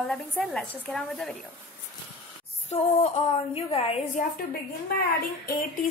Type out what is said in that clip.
All that being said, let's just get on with the video. So you guys, you have to begin by adding 8